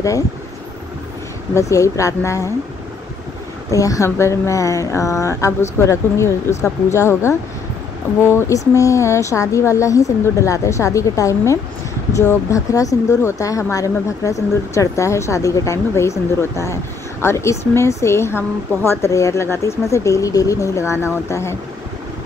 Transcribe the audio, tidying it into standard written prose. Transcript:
रहे, बस यही प्रार्थना है। तो यहाँ पर मैं अब उसको रखूँगी, उसका पूजा होगा। वो इसमें शादी वाला ही सिंदूर डलाता है। शादी के टाइम में जो भखरा सिंदूर होता है, हमारे में भखरा सिंदूर चढ़ता है शादी के टाइम में, वही सिंदूर होता है। और इसमें से हम बहुत रेयर लगाते हैं, इसमें से डेली डेली नहीं लगाना होता है।